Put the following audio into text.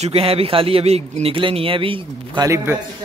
चुके हैं अभी खाली, अभी निकले नहीं है अभी खाली।